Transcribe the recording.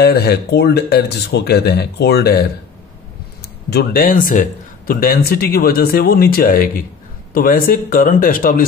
Air है, cold air जिसको कहते हैं, कोल्ड एयर जो डेंस है, तो डेंसिटी की वजह से वो नीचे आएगी। तो वैसे करंट एस्टैब्लिश।